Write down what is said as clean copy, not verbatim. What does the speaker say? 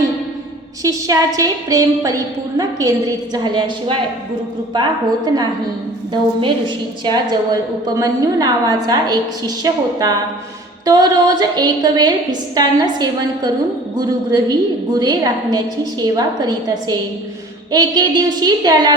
शिष्याचे प्रेम परिपूर्ण केंद्रित झाल्याशिवाय गुरुकृपा होत नाही. धौम्य ऋषींच्या जवळ उपमन्यू नावाचा एक शिष्य होता. तो रोज एक वेळ मिष्टान्न सेवन करून गुरुगृही गुरे राखण्याची सेवा करीत असे. एके दिवशी त्याला.